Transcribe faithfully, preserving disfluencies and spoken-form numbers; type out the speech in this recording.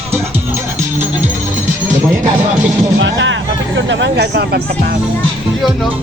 Ano ba yan? Gagawa picture. Bata, papicture naman kahit mga pampapako. Yun, no?